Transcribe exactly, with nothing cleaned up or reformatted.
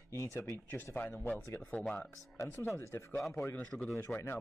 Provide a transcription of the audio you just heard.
You need to be justifying them well to get the full marks. And sometimes it's difficult. I'm probably gonna struggle doing this right now.